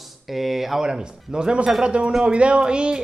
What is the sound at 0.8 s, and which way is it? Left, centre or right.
A woman's voice, centre.